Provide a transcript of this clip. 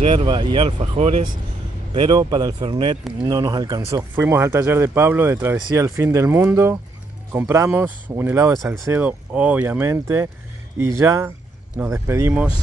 Yerba y alfajores, pero para el Fernet no nos alcanzó. Fuimos al taller de Pablo de Travesía al Fin del Mundo, compramos un helado de Salcedo, obviamente, y ya nos despedimos.